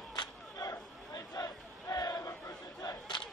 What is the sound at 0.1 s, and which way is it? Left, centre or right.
Crowd, left.